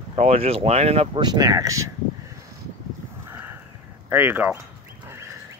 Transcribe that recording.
Y'all are just lining up for snacks. There you go.